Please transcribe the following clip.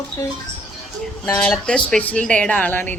നാളത്തെ സ്പെഷ്യൽ ഡേയുടെ ആളാണ്.